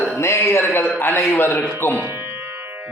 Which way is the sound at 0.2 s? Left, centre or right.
Left.